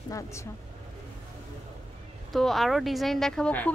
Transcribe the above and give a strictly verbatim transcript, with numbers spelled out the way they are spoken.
আচ্ছা, তো আরো ডিজাইন দেখাবো। হ্যাঁ। খুব।